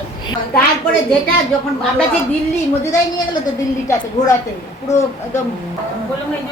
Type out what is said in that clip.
তারপরে যেটা যখন আমরা যে দিল্লি মজুদাই নিয়ে গেলো তো দিল্লিটাতে ঘোরাতে পুরো একদম।